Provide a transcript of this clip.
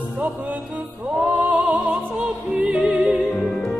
Sa.